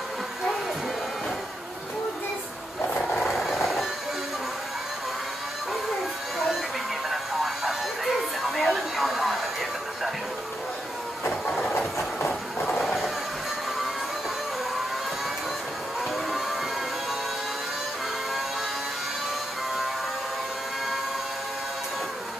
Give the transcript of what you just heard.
You'll be given a time penalty. It'll be added to your time at the end of the session.